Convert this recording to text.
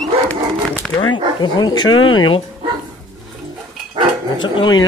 Going.